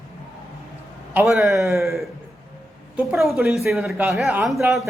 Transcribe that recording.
அவர் துப்புரவு தொழில் செய்வதற்காக ஆந்திரா,